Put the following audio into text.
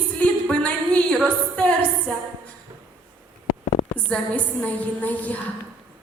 Слід би на ній розтерся. Замість неї не я.